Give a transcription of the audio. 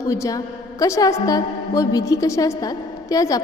पूजा कशा असतात व विधी कशा असतात ते आज.